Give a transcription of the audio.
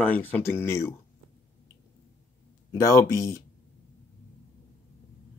Trying something new. That'll be.